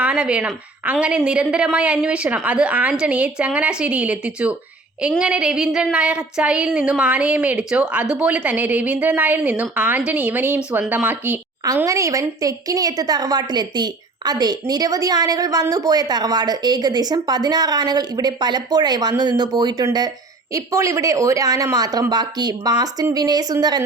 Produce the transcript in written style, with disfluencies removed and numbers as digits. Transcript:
ആന വേണം. അങ്ങനെ നിരന്തരമായ അന്വേഷണം അത് ആന്റണിയെ ചങ്ങനാശ്ശേരിയിലെത്തിച്ചു. എങ്ങനെ രവീന്ദ്രൻ നായർ അച്ചായിയിൽ നിന്നും ആനയെ മേടിച്ചോ അതുപോലെ തന്നെ രവീന്ദ്രൻ നായരിൽ നിന്നും ആന്റണി ഇവനെയും സ്വന്തമാക്കി. അങ്ങനെ ഇവൻ തെക്കിനിയത്ത് തറവാട്ടിലെത്തി. അതെ, നിരവധി ആനകൾ വന്നുപോയ തറവാട്. ഏകദേശം 16 ആനകൾ ഇവിടെ പലപ്പോഴായി വന്നു നിന്നു പോയിട്ടുണ്ട്. ഇപ്പോൾ ഇവിടെ ഒരാന മാത്രം ബാക്കി. ബാസ്റ്റിൻ വിനയസുന്ദർ.